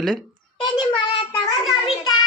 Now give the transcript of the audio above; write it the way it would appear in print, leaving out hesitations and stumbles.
त्यांनी मला.